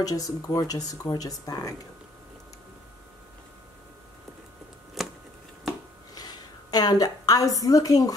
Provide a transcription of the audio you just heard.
Gorgeous, gorgeous, gorgeous bag. And I was looking